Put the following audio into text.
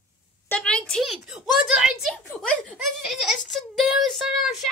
The 19th! What, the 19th? It's the day we started our